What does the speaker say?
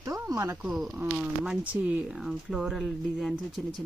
మనకు మంచి floral designs చిన్న చిన్న.